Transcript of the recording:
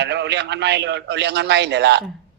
แล้วเอาเรื่องอันใหม่ เอาเรื่องอันใหม่นี่ล่ะ จ้ะ